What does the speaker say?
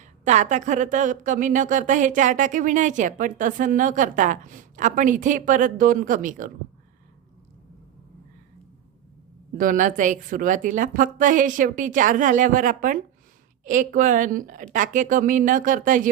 तर आता खरं तर कमी न करता हे 4 टाके विणायचे आहे, पण तसं न करता आपण इथेही परत 2 कमी करू. दोनाचा एक सुरुवातीला, फक्त हे शेवटी 4 झाल्यावर आपण एक टाके कमी न करता.